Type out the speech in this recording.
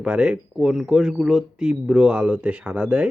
পারে কোন কোষগুলো তীব্র আলোতে সাড়া দেয়।